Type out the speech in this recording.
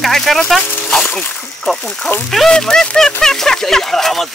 काय करत हस? अपन खाऊ। यार, आवत।